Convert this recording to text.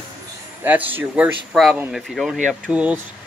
That's your worst problem if you don't have tools.